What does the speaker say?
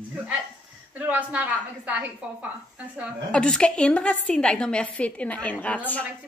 Køb alt. Men det er jo også meget rart, man kan starte helt forfra. Altså, Og du skal indrette, Stine. Der er ikke noget mere fedt end at indrette. Jeg glæder mig rigtig.